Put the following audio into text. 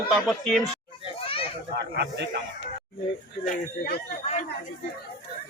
তারপর টিএমসি।